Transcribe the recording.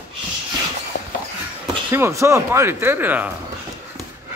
힘없어. 빨리 때려라.